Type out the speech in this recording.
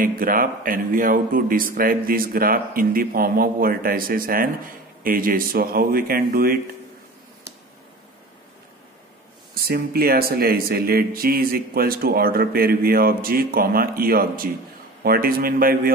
A graph and we have to describe this graph in the form of vertices and edges. So how we can do it? Simply असं लिहायचं, let G is equals to order pair V of G comma E of G. What is mean by V?